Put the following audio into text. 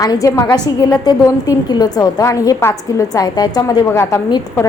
आणि जे मगाशी गेलं ते 2-3 किलोचं होतं आणि हे 5 किलोचं आहे. त्याच्यामध्ये बघा आता मीठ परत.